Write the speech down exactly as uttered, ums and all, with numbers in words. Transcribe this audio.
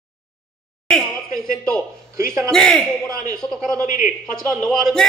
わずかに先頭、食い下がったモラーヌ、外から伸びるはちばんノワール。